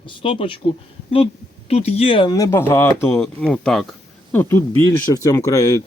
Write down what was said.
Стопочку. Ну, тут є небагато, ну так. Ну, тут більше в цьому краї.